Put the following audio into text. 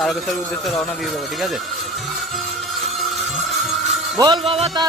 তারকেশ্বরের উদ্দেশ্যে রওনা দিয়ে দেবো, ঠিক আছে? বল বাবা।